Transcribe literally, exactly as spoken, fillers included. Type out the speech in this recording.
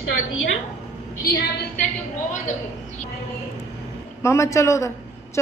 Sadia. She have the second role. Mohammad, चलो उधर।